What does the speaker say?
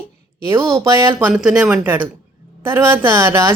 ఏవో ఉపాయాలు పన్నుతూనే ఉంటాడు. తర్వాత రాజు.